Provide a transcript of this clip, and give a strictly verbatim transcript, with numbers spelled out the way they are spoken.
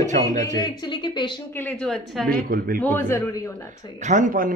अच्छा होना चाहिए। एक्चुअली कि पेशेंट के लिए जो अच्छा है बिल्कुल बिल्कुल वो जरूरी होना चाहिए। खान पान।